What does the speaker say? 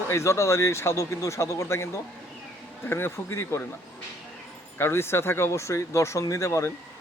এই জটাধারী সাধু কিন্তু, সাধুকর্তা কিন্তু এখানে ফকিরি করে না। কারোর ইচ্ছা থাকে অবশ্যই দর্শন নিতে পারেন।